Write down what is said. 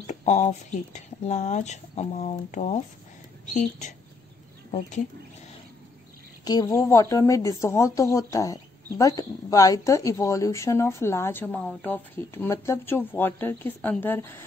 Of heat, large amount of heat, okay, कि वो water में डिसॉल्व तो होता है but by the evolution of large amount of heat, मतलब जो वाटर के अंदर।